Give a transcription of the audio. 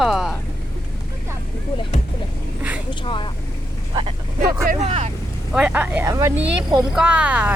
พูดเลยพูดเลยผู้ชายอ่ะ วันนี้ผมก็